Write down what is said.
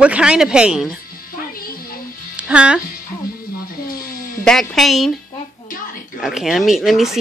What kind of pain? Huh? Back pain? Okay, let me see.